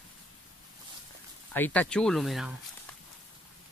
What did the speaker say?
Ahí está chulo, mira.